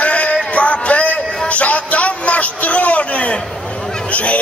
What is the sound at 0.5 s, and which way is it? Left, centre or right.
Music, left.